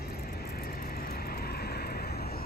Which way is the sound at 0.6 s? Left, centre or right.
Left.